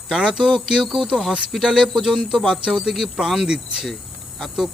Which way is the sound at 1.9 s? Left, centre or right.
Centre.